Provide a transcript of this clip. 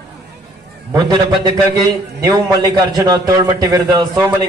ಮುಂದಿನ ಪಂದ್ಯಕ್ಕಾಗಿ ನ್ಯೂ ಮಲ್ಲಿಕಾರ್ಜುನ ತೋಳ್ಮಟ್ಟಿ ವಿರುದ್ಧ ಸೋಮಲಿಂಗ.